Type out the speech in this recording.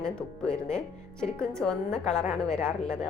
തുപ്പുമായിരുന്നേ. ശരിക്കും ചുവന്ന കളറാണ് വരാറുള്ളത്.